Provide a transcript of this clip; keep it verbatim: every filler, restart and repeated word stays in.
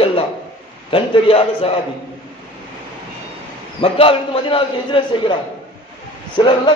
அல்லாஹ் கண் தெரியாத சஹாபி மக்காவிலிருந்து மதீனாவுக்கு ஹிஜ்ரத் செய்கிறார். சிலர்லாம்.